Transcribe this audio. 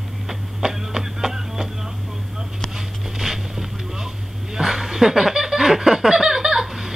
Yeah, not too bad. Holding up, holding up, pretty well. Yeah.